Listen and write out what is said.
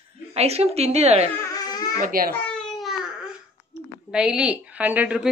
Ice cream ತಿಂದಿದ್ದಾಳೆ ಮಧ್ಯಾಹ್ನ. Daily 100 rupees.